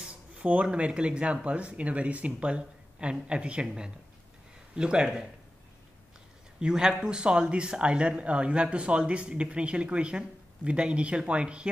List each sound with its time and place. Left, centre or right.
0.1 s speech: right
6.6 s speech: centre